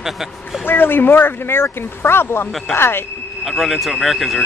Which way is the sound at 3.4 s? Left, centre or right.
Centre.